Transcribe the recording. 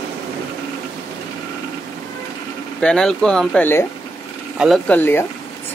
Panel को हम पहले अलग कर लिया।